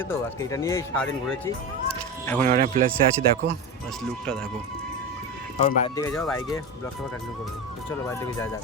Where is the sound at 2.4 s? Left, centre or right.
Right.